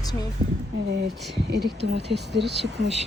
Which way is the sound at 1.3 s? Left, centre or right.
Right.